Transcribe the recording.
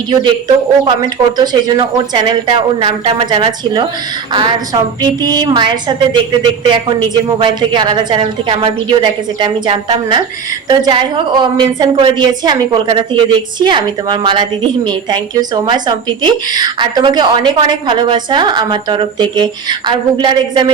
Video দেখতো, ও comment করতো, সেই জন্য ওর চ্যানেলটা, ওর নামটা আমার জানা ছিল। আর সম্প্রীতি মায়ের সাথে দেখতে দেখতে এখন নিজের মোবাইল থেকে আলাদা চ্যানেল থেকে আমার ভিডিও দেখে, সেটা আমি জানতাম না। তো যাই হোক, ও মেনশন করে দিয়েছে আমি কলকাতা থেকে দেখছি, আমি তোমার মালা দিদির মেয়ে। Thank you so much Sampriti, আর তোমাকে অনেক অনেক ভালোবাসা আমার তরফ থেকে। আর বুবলার এক্সামে।